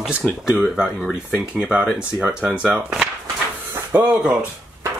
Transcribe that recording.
I'm just going to do it without even really thinking about it and see how it turns out. Oh God.